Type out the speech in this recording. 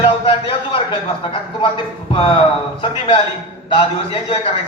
लावता आणि तेव्हा जुगार खेळत बसता, कारण तुम्हाला ते संधी मिळाली 10 दिवस एन्जॉय करायचं.